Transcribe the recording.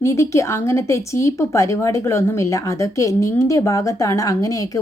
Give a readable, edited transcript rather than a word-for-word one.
നിധിക്ക് അങ്ങനത്തെ ചീപ്പ് പരിപാടികളൊന്നുമില്ല. അതൊക്കെ നിന്റെ ഭാഗത്താണ് അങ്ങനെയൊക്കെ.